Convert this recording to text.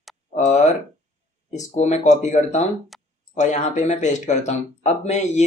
और इसको मैं कॉपी करता हूँ और यहाँ पे मैं पेस्ट करता हूँ। अब मैं ये